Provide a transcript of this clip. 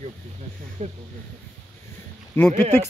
Ну, піти.